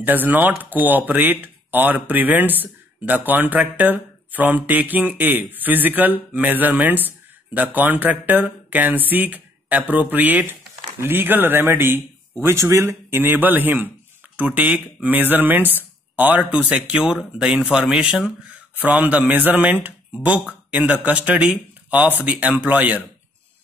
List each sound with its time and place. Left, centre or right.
0.0 s speech: right; by 18.3 s centre
18.9 s speech: centre